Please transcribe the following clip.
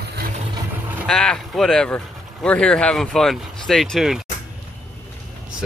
Ah, whatever. We're here having fun. Stay tuned.